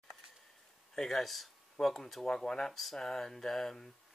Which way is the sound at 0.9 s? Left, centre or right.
Centre.